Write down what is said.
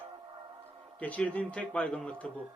Geçirdiğim tek baygınlıktı bu.